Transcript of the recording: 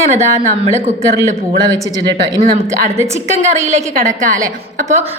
അങ്ങനെതാ നമ്മൾ കുക്കറിൽ പൂള വെച്ചിട്ടുണ്ട് കേട്ടോ. ഇനി നമുക്ക് അടുത്ത ചിക്കൻ കറിയിലേക്ക് കടക്കാം അല്ലേ. അപ്പോൾ